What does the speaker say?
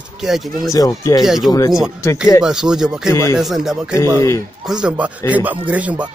Ke yake gwamnati, Sai ke yake gwamnati. Hukuma, kai ba soja ba, kai ba ɗan sanda ba, kai ba custom ba, kai ba immigration ba.